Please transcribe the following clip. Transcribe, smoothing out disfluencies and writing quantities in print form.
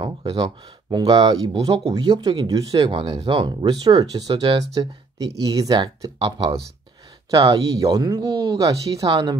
그래서 뭔가 이 무섭고 위협적인 뉴스에 관해서 research suggests the exact opposite. 자, 이 연구가 시사하는